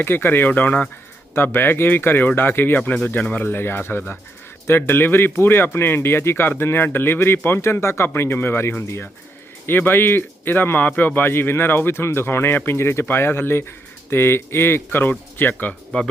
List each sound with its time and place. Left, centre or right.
0.0 s speech: left
1.4 s speech: left
3.4 s speech: left
15.9 s speech: left